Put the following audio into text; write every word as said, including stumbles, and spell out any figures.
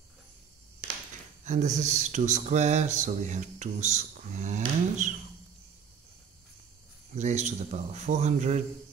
And this is two square, so we have two square raised to the power four hundred.